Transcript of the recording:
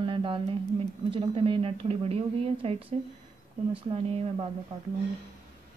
डाल लें। मुझे लगता है मेरी नेट थोड़ी बड़ी हो गई है साइड से, कोई मसला नहीं है, मैं बाद में काट लूँगी।